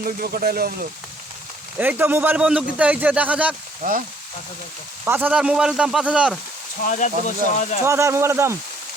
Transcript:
এই তো মোবাইল বন্দুক দিতে হয়েছে, দেখা যাক। হ্যাঁ। 5000 মোবাইলের দাম, 5000। 6000 দেবো, 6000। 6000 মোবাইলের দাম।